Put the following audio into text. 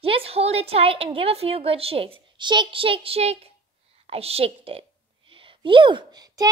Just hold it tight and give a few good shakes. Shake, shake, shake. I shaked it. Phew!